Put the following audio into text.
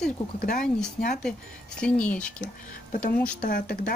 Когда они сняты с линеечки, потому что тогда